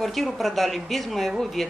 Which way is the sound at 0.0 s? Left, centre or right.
Centre.